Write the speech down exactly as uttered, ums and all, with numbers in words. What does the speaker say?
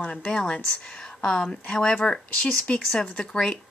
Want to balance. Um, however, she speaks of the great